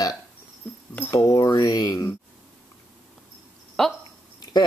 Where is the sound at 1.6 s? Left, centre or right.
Left.